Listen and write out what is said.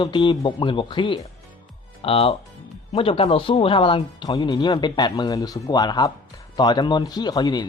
จมตีบวกหมื่นบวกคริ เมื่อจบการต่อสู้ถ้าพลังของ unit นี้มันเป็น 80,000หรือสูงกว่านะครับ ต่อจำนวนคริของ unit.